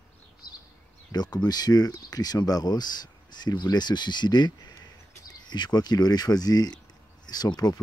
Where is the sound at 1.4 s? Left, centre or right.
Left.